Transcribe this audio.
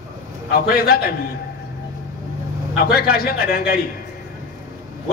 Akwai zakami, akwai kashin ƙadangare.